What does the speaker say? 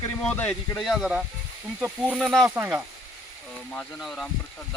शेतकरी महोदय आहेत, इकडे या जरा. तुमचं पूर्ण नाव सांगा. माझं नाव रामप्रसाद.